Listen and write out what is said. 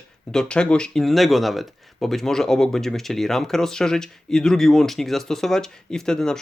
do czegoś innego nawet, bo być może obok będziemy chcieli ramkę rozszerzyć i drugi łącznik zastosować i wtedy na